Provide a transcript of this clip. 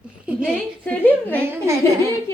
Ne? Söyleyeyim mi? Diyor ki.